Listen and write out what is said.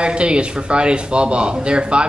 Tickets for Friday's fall ball. There are 5.